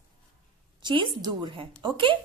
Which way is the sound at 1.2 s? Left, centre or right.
Centre.